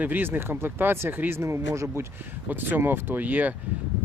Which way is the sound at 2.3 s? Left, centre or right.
Right.